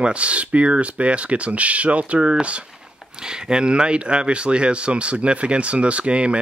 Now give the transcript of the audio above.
About spears, baskets, and shelters. And night obviously has some significance in this game.